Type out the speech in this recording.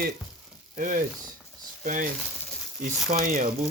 Evet, Spain, İspanya. Bu.